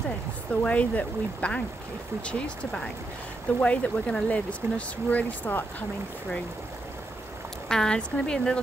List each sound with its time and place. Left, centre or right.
0.6 s speech: left
7.6 s speech: centre